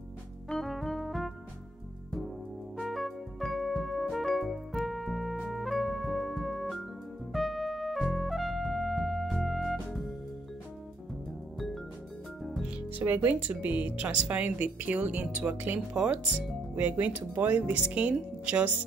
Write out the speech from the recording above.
So we're going to be transferring the peel into a clean pot. We are going to boil the skin just